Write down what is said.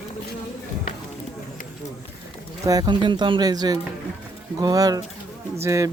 তো এখন কিন্তু আমরা এই যে গুহার যে